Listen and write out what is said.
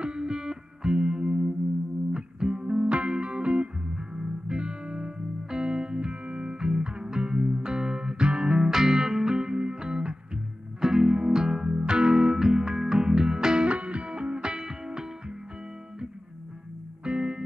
(no speech)